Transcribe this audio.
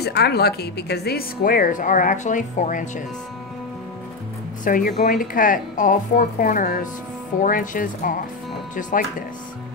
I'm lucky because these squares are actually 4 inches. So you're going to cut all four corners 4 inches off, just like this.